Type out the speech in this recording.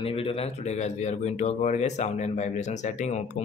New video friends, today guys we are going to talk about guys sound and vibration setting Oppo.